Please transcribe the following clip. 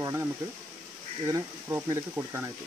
വേണം നമുക്ക് ഇതിന് ക്രോപ്പ് മിൽക്ക് കൊടുക്കാനായിട്ട്.